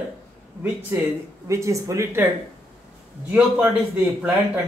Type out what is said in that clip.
Which is polluted jeopardize the plant and.